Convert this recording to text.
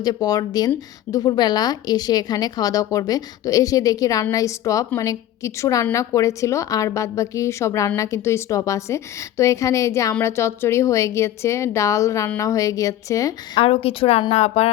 যে পরদিন দুপুরবেলা এসে এখানে খাওয়া দাওয়া করবে। তো এসে দেখি রান্না স্টপ, মানে কিছু রান্না করেছিল আর বাদবাকি সব রান্না কিন্তু স্টপ আছে। তো এখানে এই যে আমরা চচ্চড়ি হয়ে গিয়েছে, ডাল রান্না হয়ে গিয়েছে, আরও কিছু রান্না আবার।